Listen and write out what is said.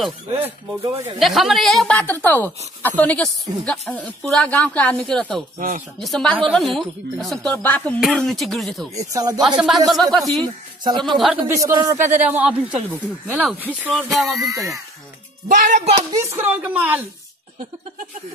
देख हमरे यही बात रहतौ आ तोनी के पूरा गांव के आदमी के रहतौ। जैसे बात बोलबो नु ऐसे तोर बाप के मुर नीचे गिर जेतौ। ऐसे बात बोलबो कथी तो हम घर के 20 करोड़ रुपया दे रे, हम अभी चलबो मेला 20 करोड़ दे, हम अभी चलबो। बारे बाप, 20 करोड़ के माल।